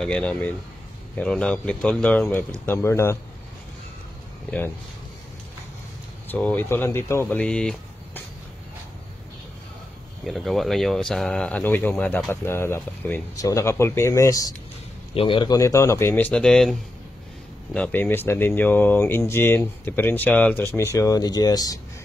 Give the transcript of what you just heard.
Lagay namin. Meron ng plate holder, may plate number na. Yan. So ito lang dito, bali ginagawa lang yung sa ano yung mga dapat na dapat gawin. So naka full PMS. Yung aircon nito na PMS na din. Na PMS na din yung engine, differential, transmission, EGS.